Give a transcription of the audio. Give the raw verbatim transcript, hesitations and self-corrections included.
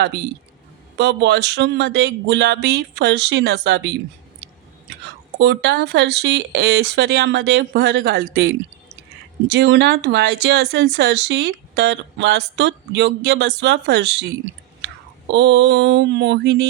व वॉशरूममध्ये गुलाबी फरशी नसावी. कोटा फरशी ऐश्वर्यामध्ये भर घालते. जीवनात व्हायचे असेल सरशी तर वास्तूत योग्य बसवा फरशी. ओम मोहिनी.